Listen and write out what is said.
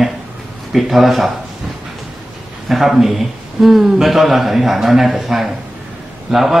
ปิดโทรศัพท์ นะครับหนี เบื้องต้นเราสันนิษฐานว่าน่าจะใช่ เราก็